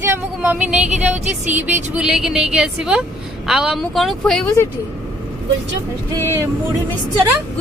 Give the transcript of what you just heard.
ଆମକୁ ମମି ନେଇକି ଯାଉଛି ସି ବିଚ୍ ବୁଲେଇକି ନେଇକି ଆସିବ। ଆଉ ଆମକୁ କଣ ଖୁଆଇବୁ ସେଠି? ଗୁପଚୁପ, ଏଠି ମୁଢି ମିକ୍ସଚର।